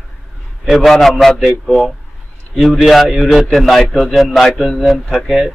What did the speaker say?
এবার আমরা দেখব ইউরিয়া। ইউরিয়াতে নাইট্রোজেন থাকে।